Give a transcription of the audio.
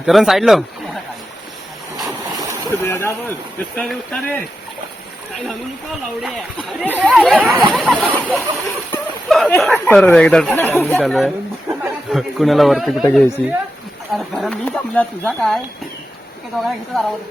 करण साईडला. परत एकदा चालू आहे, कुणाला वरती कुठे घ्यायची. अरे खरं मी जमला, तुझा काय? दोघांना घेतो.